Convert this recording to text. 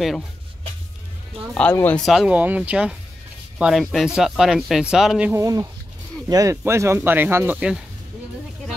Pero algo es algo, vamos ya. Para empezar, dijo uno. Ya después se van parejando bien.